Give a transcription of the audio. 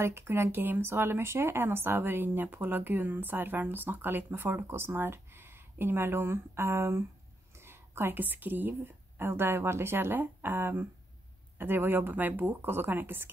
Har ikke kunnet game så veldig mye. Eneste jeg har vært inne på Lagunen-serveren og snakka litt med folk og sånn her innimellom. Kan jeg ikke skrive, og det er jo veldig kjedelig. Jeg driver og jobber med ei bok, og så kan jeg ikke skrive.